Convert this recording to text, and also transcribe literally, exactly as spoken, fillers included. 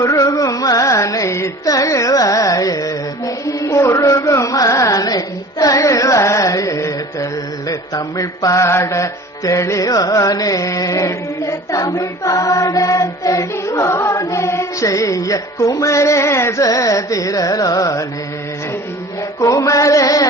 உருகுமானை தழுவாயே, உருகுமானை தழுவாயே, தெள்ளு தமிழ் பாட தெளிவோனே, தமிழ் பாட தெளிவோனே, செய்ய குமரேச திரலோனே, குமரே.